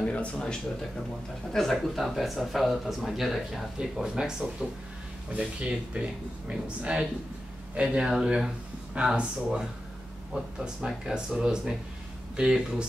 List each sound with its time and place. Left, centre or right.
0.0 s speech: centre
1.5 s speech: centre